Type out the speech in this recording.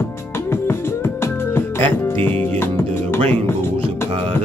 At the end of the rainbow's a pot.